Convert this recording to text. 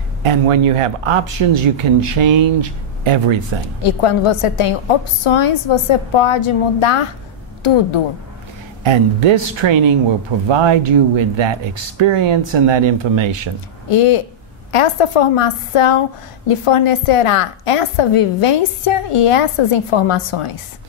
And when you have options, you can change everything. E quando você tem opções, você pode mudar tudo. And this training will provide you with that experience and that information. E essa formação lhe fornecerá essa vivência e essas informações.